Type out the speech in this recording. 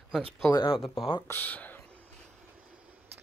Let's pull it out of the box.